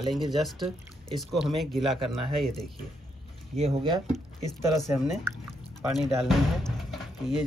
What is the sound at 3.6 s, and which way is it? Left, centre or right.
Speech, right.